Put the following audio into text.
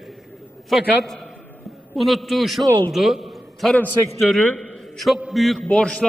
Fakat unuttuğu şu oldu, tarım sektörü çok büyük borçlar.